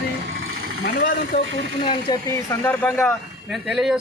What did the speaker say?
మనువాదంతో కూడుకున్నాయని చెప్పి ఈ సందర్భంగా మేము తెలియజేస్తున్నాం.